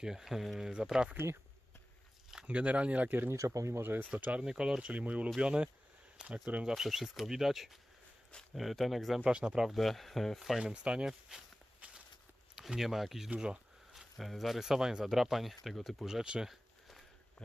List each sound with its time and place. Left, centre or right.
0.0 s speech: centre
1.1 s speech: right
2.5 s speech: right
3.3 s speech: right
4.2 s speech: right
4.4 s speech: centre
4.8 s speech: right
6.7 s speech: centre
9.2 s speech: right
9.6 s speech: centre
10.6 s speech: centre
11.8 s walk: right
12.7 s speech: centre
16.0 s speech: centre